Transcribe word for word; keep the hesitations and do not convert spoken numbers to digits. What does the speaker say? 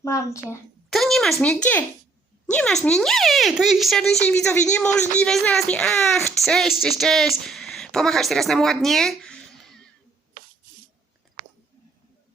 Mam cię. To nie masz mnie, gdzie? Nie masz mnie, nie! To jakiś czarny cień, widzowie, niemożliwe, znalazł mnie. Ach, cześć, cześć, cześć. Pomachasz teraz nam ładnie?